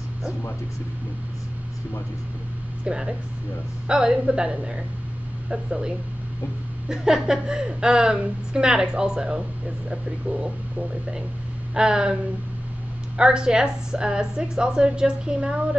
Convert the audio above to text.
Schematics, if you mean schematics. Schematics? Yes. Oh, I didn't put that in there. That's silly. Schematics also is a pretty cool new thing. RxJS 6 also just came out.